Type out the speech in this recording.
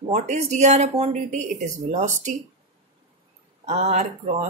What is dr upon dt? It is velocity. R cross.